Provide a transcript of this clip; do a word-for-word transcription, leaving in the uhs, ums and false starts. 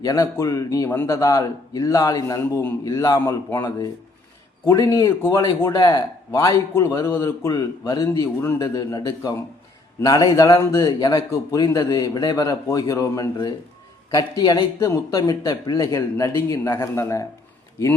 எனக்குள் நீ வந்ததால் இல்லாளின் அன்பும் இல்லாமல் போனது. குடிநீர் குவளை கூட வாய்க்குள் வருவதற்குள் வருந்தி உருண்டது நடுக்கம். நடை தளர்ந்து எனக்கு புரிந்தது விடைபெறப் போகிறோம் என்று. கட்டி அணைத்து முத்தமிட்ட பிள்ளைகள் நடுங்கி நகர்ந்தன.